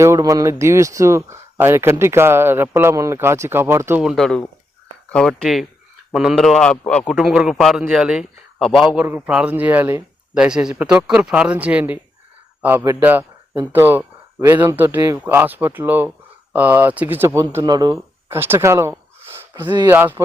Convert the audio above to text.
దేవుడు మనల్ని దీవిస్తూ ఆయన కంటి రెప్పలా మనల్ని కాచి కాపాడుతూ ఉంటాడు. కాబట్టి మనందరం ఆ కుటుంబం కొరకు ప్రార్థన చేయాలి, ఆ బాబు కొరకు ప్రార్థన చేయాలి. దయచేసి ప్రతి ఒక్కరు ప్రార్థన చేయండి. ఆ బిడ్డ ఎంతో వేదంతో హాస్పిటల్లో చికిత్స పొందుతున్నాడు. కష్టకాలం ప్రతి హాస్పిటల్.